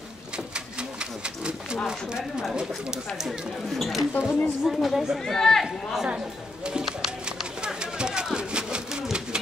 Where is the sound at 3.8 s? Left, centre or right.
Centre.